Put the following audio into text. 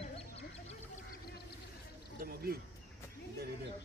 इधर मोगली, इधर इधर.